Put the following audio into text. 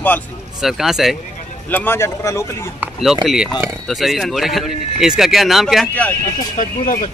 Sir कहाँ से है? लम्मा जटपुरा लोकल ही है। लोकल ही है। हाँ। तो सर इस घोड़े की इसका क्या नाम क्या है?